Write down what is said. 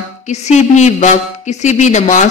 किसी भी वक्त किसी भी नमाज।